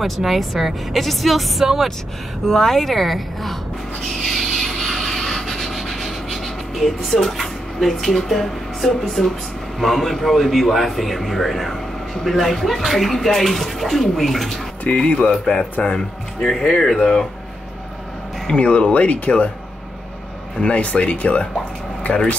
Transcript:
Much nicer. It just feels so much lighter. Oh. Get the soaps. Let's get the soapy soaps. Mom would probably be laughing at me right now. She'd be like, what are you guys doing? Dude, you love bath time. Your hair, though. Give me a little lady killer. A nice lady killer. Gotta